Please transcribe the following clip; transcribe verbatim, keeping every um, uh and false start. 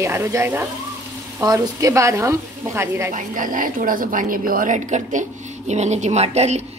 तैयार हो जाएगा। और उसके बाद हम बुखारी राइस पानी डाला है, थोड़ा सा पानी अभी और ऐड करते हैं। ये मैंने टमाटर।